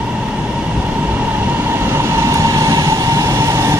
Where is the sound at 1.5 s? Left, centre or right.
Right.